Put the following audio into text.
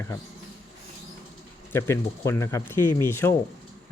นะครับ จะเป็นบุคคลนะครับที่มีโชค